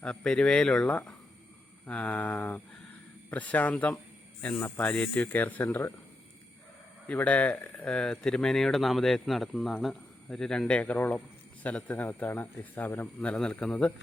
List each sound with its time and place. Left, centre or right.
0.0 s speech: centre
7.1 s speech: centre
7.9 s speech: centre